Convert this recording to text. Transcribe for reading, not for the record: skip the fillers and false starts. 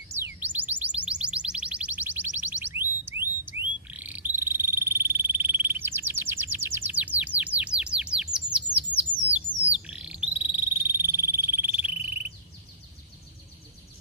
(no speech)